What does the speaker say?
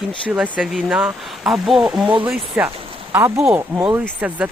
Закінчилася війна, або молися за.